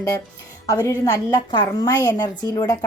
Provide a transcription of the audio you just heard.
അവരൊരു നല്ല കർമ്മ എനർജിയിലൂടെ.